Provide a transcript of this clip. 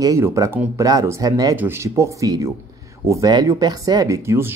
Dinheiro para comprar os remédios de Porfírio. O velho percebe que os